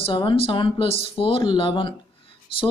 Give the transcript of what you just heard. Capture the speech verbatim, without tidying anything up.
Seven, seven plus four eleven. So.